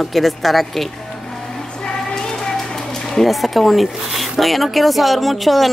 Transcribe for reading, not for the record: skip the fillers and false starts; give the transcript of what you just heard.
No quiere estar aquí. Mira esta qué bonito. No, ya no quiero saber mucho de